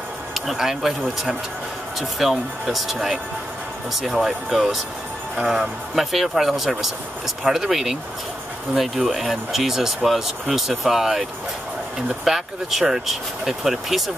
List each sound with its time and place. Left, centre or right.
0.3 s speech: centre